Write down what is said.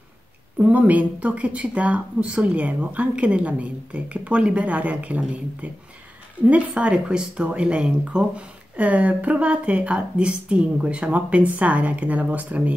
Un momento che ci dà un sollievo anche nella mente, che può liberare anche la mente. Nel fare questo elenco, provate a distinguere, diciamo, a pensare anche nella vostra mente.